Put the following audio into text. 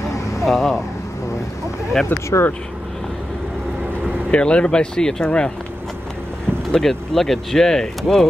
Oh, at the church. Here, let everybody see you. Turn around. Look at Jay. Whoa.